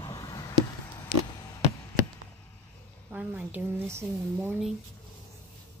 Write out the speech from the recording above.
Why am I doing this in the morning?